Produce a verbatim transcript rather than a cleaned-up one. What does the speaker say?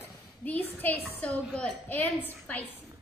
These taste so good and spicy.